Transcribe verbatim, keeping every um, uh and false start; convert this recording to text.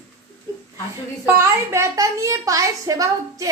পায়ে ব্যথা নিয়ে পায়ের সেবা হচ্ছে।